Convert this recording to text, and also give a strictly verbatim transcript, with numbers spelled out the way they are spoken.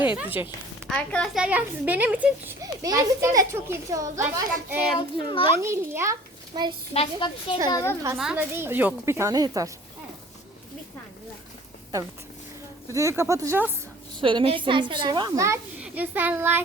Yetecek. Arkadaşlar yalnız benim için benim için de çok iyi bir şey oldu. Başka bir şey Ee, olsun mu? Vanilya. Başka bir şey de alalım mı? Pasta değil. Yok, bir tane yeter. Bir tane. Evet. Videoyu kapatacağız. Söylemek Evet istediğiniz bir şey var mı? arkadaşlar, lütfen like.